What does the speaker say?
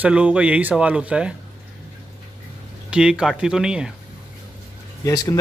लोगों का यही सवाल होता है कि ये काटती तो नहीं है या इसके अंदर।